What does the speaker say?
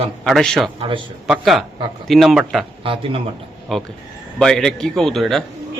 250? 250। পাক্কা? পাক্কা। 3 নাম্বারটা? হ্যাঁ, 3 নাম্বারটা। ওকে ভাই, এটা কি কবুতর এটা?